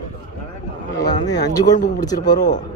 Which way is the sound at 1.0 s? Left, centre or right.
Centre.